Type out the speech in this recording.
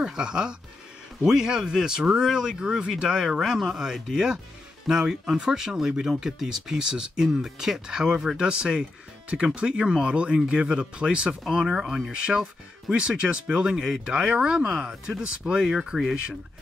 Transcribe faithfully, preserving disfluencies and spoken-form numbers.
Haha. We have this really groovy diorama idea. Now, unfortunately, we don't get these pieces in the kit. However, it does say to complete your model and give it a place of honor on your shelf, we suggest building a diorama to display your creation.